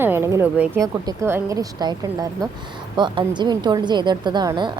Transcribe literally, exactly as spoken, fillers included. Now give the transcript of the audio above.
വേണമെങ്കിലും ഉപയോഗിക്കുക. കുട്ടിക്ക് ഭയങ്കര ഇഷ്ടമായിട്ടുണ്ടായിരുന്നു. അപ്പോൾ അഞ്ച് മിനിറ്റ് കൊണ്ട് ചെയ്തെടുത്തതാണ്.